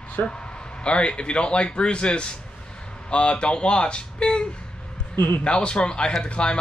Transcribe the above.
Sure. All right, if you don't like bruises, don't watch. Bing! That was from I had to climb